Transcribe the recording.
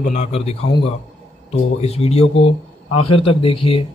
बनाकर दिखाऊंगा। तो इस वीडियो को आखिर तक देखिए।